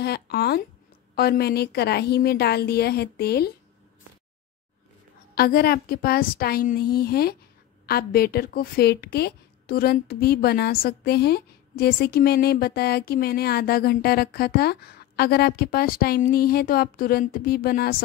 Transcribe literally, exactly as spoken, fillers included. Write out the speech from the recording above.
है ऑन और मैंने कढ़ाई में डाल दिया है तेल। अगर आपके पास टाइम नहीं है, आप बैटर को फेंट के तुरंत भी बना सकते हैं। जैसे कि मैंने बताया कि मैंने आधा घंटा रखा था। अगर आपके पास टाइम नहीं है तो आप तुरंत भी बना सकते।